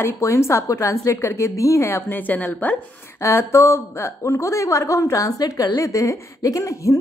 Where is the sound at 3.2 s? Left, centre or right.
Left.